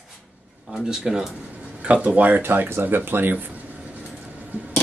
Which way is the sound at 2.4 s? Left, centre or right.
Right.